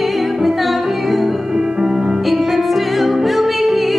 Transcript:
Without you, England still will be here.